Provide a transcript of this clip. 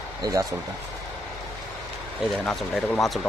এই যে আঁচলটা, এই দেখেন আঁচলটা, এটা হলো আঁচলটা।